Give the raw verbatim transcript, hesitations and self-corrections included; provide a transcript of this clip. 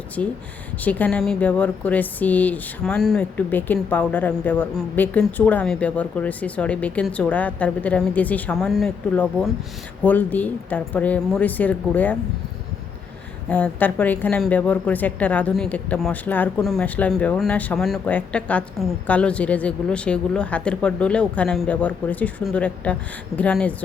সেখানে আমি ব্যবহার করেছি সামান্য একটু বেকিং পাউডার, আমি ব্যবহার বেকিং চোড়া আমি ব্যবহার করেছি, সরি বেকিং চোড়া। তার ভিতরে আমি দিয়েছি সামান্য একটু লবণ, হলদি, তারপরে মরিচের গুঁড়া, তারপরে এখানে আমি ব্যবহার করেছি একটা রাঁধুনিক একটা মশলা, আর কোনো মশলা আমি ব্যবহার না, সামান্য কয়েকটা কাঁচ কালো জিরে যেগুলো সেগুলো হাতের পর ডলে ওখানে আমি ব্যবহার করেছি সুন্দর একটা ঘ্রাণের জন্য।